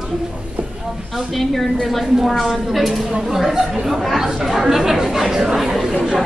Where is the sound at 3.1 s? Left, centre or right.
Centre.